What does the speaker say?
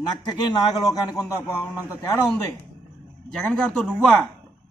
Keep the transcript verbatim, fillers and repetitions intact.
నక్కకి నాగలోకానికి ఉన్న ఉన్నంత తేడా ఉంది. జగన్ గారితో నువ్వా?